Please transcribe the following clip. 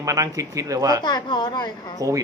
มานั่งคิดๆเลยว่า เขาตายเพราะอะไรคะ โควิด